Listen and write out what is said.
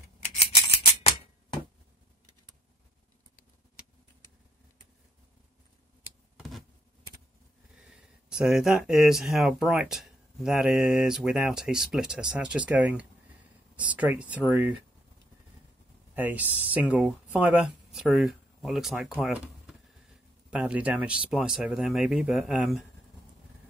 So that is how bright that is without a splitter. So that's just going straight through a single fibre through what looks like quite a badly damaged splice over there maybe, but